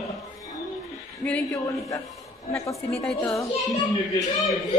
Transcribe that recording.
Miren qué bonita. Una cocinita y todo.